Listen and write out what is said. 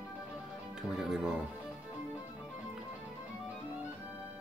Can we get any more?